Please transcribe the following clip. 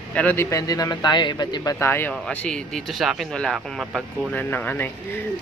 Pero depende naman tayo, iba't iba tayo. Kasi dito sa akin wala akong mapagkunan ng ano eh.